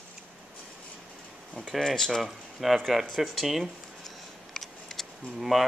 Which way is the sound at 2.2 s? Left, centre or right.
Centre.